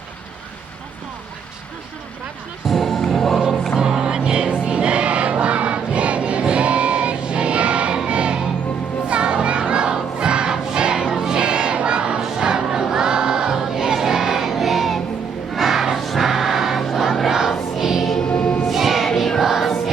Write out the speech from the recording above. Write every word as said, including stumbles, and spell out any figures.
Nie zginęła, kiedy my żyjemy. Co nam obca przemoc wzięła, szablą odbierzemy. Marsz, marsz Dąbrowski, z ziemi polskiej.